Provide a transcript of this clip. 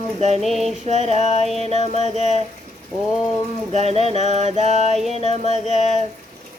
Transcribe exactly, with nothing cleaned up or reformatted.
கணேஸ்வராய நமக. ஓம் கணநாதாய நமக.